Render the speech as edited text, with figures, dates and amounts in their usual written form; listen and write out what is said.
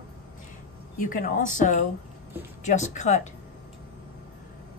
You can also just cut.